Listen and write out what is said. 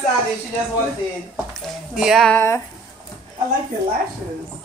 She just walked in. Yeah. I like your lashes.